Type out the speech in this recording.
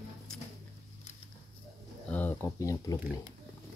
Kopinya belum ini.